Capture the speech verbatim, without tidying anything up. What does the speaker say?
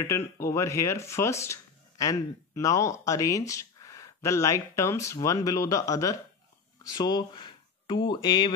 Written over here first, and now arranged the like terms one below the other. So two a.